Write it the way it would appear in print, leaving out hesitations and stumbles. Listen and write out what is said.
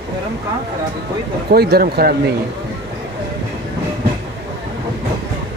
धर्म कहाँ खराब है? कोई धर्म खराब नहीं है।